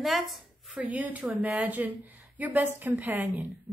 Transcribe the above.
And that's for you to imagine your best companion.